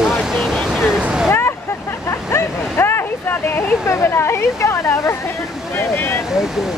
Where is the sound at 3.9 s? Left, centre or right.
Left.